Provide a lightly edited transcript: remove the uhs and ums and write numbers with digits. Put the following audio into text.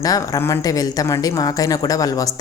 రమ్మంటే వెళ్తామండి. మాకైనా కూడా వాళ్ళు వస్తారు.